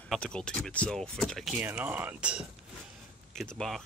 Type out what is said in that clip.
Optical tube itself, which I cannot get the box.